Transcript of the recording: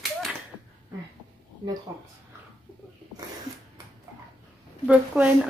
No clumps. Brooklyn.